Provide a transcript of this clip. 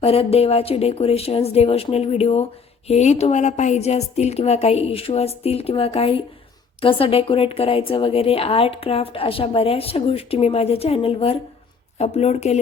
परत देवाचे decorations, devotional video हेही तुम्हाला पाहिजे असतील किंवा काही इश्यू असतील किंवा काही कसं डेकोरेट करायचं वगैरे, आर्ट क्राफ्ट अशा बऱ्याचशा गोष्टी मी माझ्या चॅनलवर अपलोड केले.